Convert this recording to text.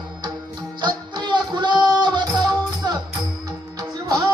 क्षत्रिय कुलावतंस.